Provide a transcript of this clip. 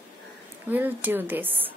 We'll do this.